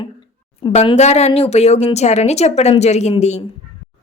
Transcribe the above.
బంగారాన్ని ఉపయోగించారని చెప్పడం జరిగింది.